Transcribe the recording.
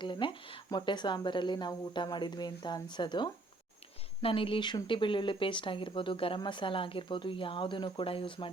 ಮೊಟ್ಟೆ ಸಾಂಬಾರಲ್ಲಿ ನಾವು ಊಟ ಮಾಡಿದ್ವಿ ಅಂತ ಅನ್ಸೋದು. ನಾನಿಲ್ಲಿ ಶುಂಠಿ ಬೆಳ್ಳುಳ್ಳಿ ಪೇಸ್ಟ್ ಆಗಿರ್ಬೋದು, ಗರಂ ಮಸಾಲ ಆಗಿರ್ಬೋದು, ಯಾವುದನ್ನು ಕೂಡ ಯೂಸ್ ಮಾಡಿ.